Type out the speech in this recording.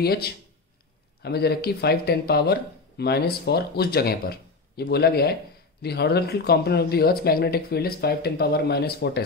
हमें दे रखी 5 10 पावर -4 उस जगह पर। ये बोला गया है the horizontal component of the earth magnetic field is 5 10 power -4 tesla.